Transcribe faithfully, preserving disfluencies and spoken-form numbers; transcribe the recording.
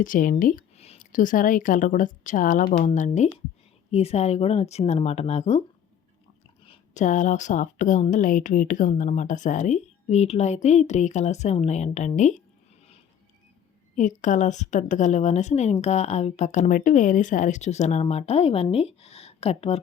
చేయండి. చూసారా, ఈ కలర్ కూడా చాలా బాగుందండి. ఈ శారీ కూడా నచ్చిందనమాట నాకు. చాలా సాఫ్ట్గా ఉంది, లైట్ వెయిట్గా ఉందన్నమాట శారీ. వీటిలో అయితే ఈ త్రీ కలర్సే ఉన్నాయంటండి. ఈ కలర్స్ పెద్దగా లేవనేసి నేను ఇంకా అవి పక్కన పెట్టి వేరే శారీస్ చూసాను అనమాట. ఇవన్నీ కట్ వర్క్.